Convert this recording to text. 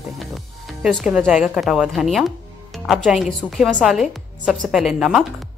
हैं तो फिर उसके अंदर जाएगा कटा हुआ धनिया। अब जाएंगे सूखे मसाले। सबसे पहले नमक।